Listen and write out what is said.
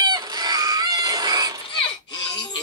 He